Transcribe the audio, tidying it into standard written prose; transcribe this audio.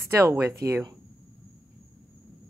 Still with you.